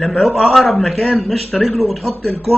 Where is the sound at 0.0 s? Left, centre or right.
Centre.